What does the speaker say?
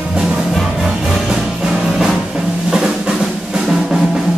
(no speech)